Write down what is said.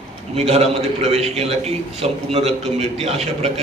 तुम्ही घरामध्ये प्रवेश केला की संपूर्ण रक्कम मिळते. अशा प्रकारे.